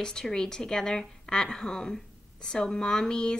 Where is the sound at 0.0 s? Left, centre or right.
Centre.